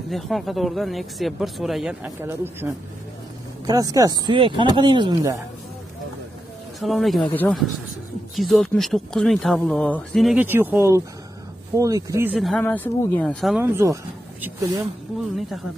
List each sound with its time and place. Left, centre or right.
0.1 s speech: centre
6.8 s speech: centre
12.4 s speech: centre